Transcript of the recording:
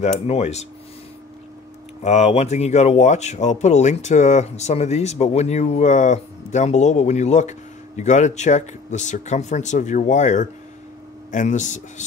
That noise. One thing you got to watch, I'll put a link to some of these, but when you down below, but when you look, you got to check the circumference of your wire and the